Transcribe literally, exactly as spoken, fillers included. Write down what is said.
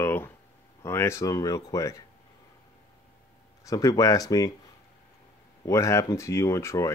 So I'll answer them real quick. Some people ask me, what happened to you and Troy?